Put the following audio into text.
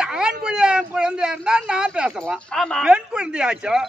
ஆண் குழந்தையா இருந்தா நான் பேசலாம். ஆமா. பெண் குழந்தையாச்சா.